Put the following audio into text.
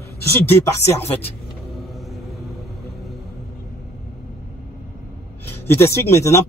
Je suis dépassé en fait. Je t'explique maintenant.